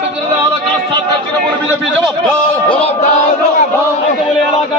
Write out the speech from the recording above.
এলাকার স্বার্থে তৃণমূল বিজেপি জবাব দাও, জবাব দাও, জবাব দাও। এলাকা।